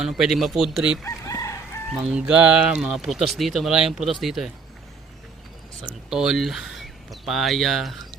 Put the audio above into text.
Anong pwede ma-food trip? Mangga, mga prutas dito. Maraming prutas dito eh. Santol, papaya.